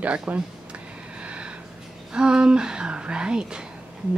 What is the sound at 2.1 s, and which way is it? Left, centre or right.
Speech, centre.